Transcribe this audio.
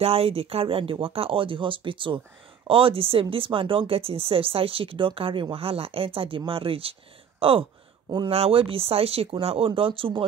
die, dey carry am dey waka all the hospital. All the same, this man don get himself side chick, don carry wahala enter the marriage. Oh, una wey be side chick, una own don too much.